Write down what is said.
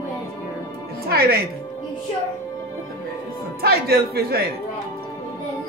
It's tight, ain't it? You sure? It's a tight jellyfish, ain't it?